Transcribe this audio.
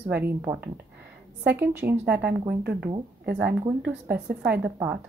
Very important. Second change that I'm going to do is I'm going to specify the path.